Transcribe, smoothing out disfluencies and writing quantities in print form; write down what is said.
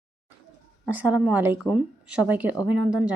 আসসালামু আলাইকুম, সবাইকে অভিনন্দন।